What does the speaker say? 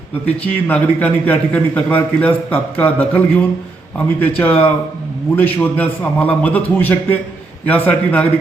तर त्याची नागरिकांनी त्या ठिकाणी तक्रार केल्यास तात्काळ दखल घेऊन आम्ही त्याच्या मुले शोधण्यास आम्हाला मदत होऊ शकते. यासाठी नागरिक.